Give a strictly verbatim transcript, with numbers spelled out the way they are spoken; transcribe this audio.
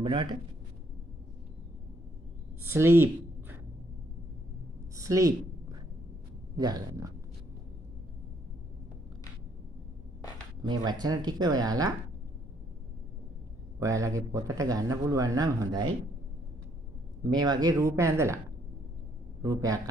වෙනවට sleep, sleep නිදා ගන්නවා. මේ වචන ටික ඔයාලා ඔයාලගේ පොතට ගන්න පුළුවන් නම් හොඳයි. මේ වගේ රූප ඇඳලා රූපයක්.